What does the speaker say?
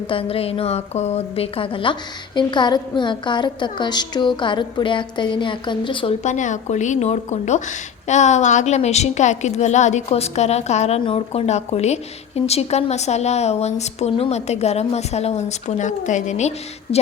ಅಂತಂದರೆ ಏನೂ ಹಾಕೋದು ಬೇಕಾಗಲ್ಲ. ಇನ್ನು ಖಾರಕ್ಕೆ ತಕ್ಕಷ್ಟು ಖಾರದ ಪುಡಿ ಹಾಕ್ತಾಯಿದ್ದೀನಿ. ಯಾಕಂದರೆ ಸ್ವಲ್ಪನೇ ಹಾಕ್ಕೊಳ್ಳಿ ನೋಡಿಕೊಂಡು. ಆಗಲೇ ಮೆಣಸಿನ್ಕಾಯಿ ಹಾಕಿದ್ವಲ್ಲ, ಅದಕ್ಕೋಸ್ಕರ ಖಾರ ನೋಡ್ಕೊಂಡು ಹಾಕ್ಕೊಳ್ಳಿ. ಇನ್ನು ಚಿಕನ್ ಮಸಾಲ 1 ಸ್ಪೂನು ಮತ್ತು ಗರಂ ಮಸಾಲ 1 ಸ್ಪೂನ್ ಹಾಕ್ತಾಯಿದ್ದೀನಿ.